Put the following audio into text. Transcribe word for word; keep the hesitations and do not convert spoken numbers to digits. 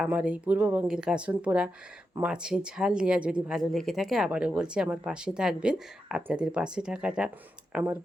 আমার এই পূর্ববঙ্গের কাসন পোড়া মাছের ঝাল দেওয়া যদি ভালো লেগে থাকে, আবারও বলছি আমার পাশে থাকবেন। আপনাদের পাশে থাকাটা আমার।